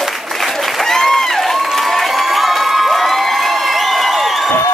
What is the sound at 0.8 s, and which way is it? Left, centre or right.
Crowd, centre.